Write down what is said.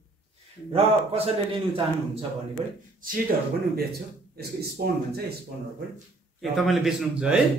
र कसैले लिनु चाहनुहुन्छ भने पनि सिडहरू पनि बेच्छु। यसको स्पोन भन्छ, स्पोनहरू पनि। ए, तपाईँले बेच्नुहुन्छ है?